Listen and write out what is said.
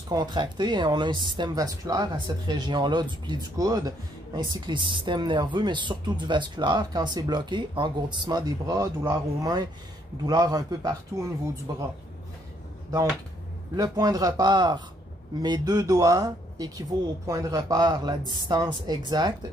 Contracté, et on a un système vasculaire à cette région-là du pli du coude, ainsi que les systèmes nerveux, mais surtout du vasculaire. Quand c'est bloqué, engourdissement des bras, douleur aux mains, douleur un peu partout au niveau du bras. Donc, le point de repère, mes deux doigts équivaut au point de repère, la distance exacte.